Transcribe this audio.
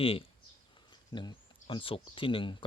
1 วันศุกร์ที่ 1